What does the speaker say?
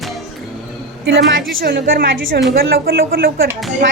तिला माझी सोनूकर, माझी सोनूकर, लवकर लवकर लवकर.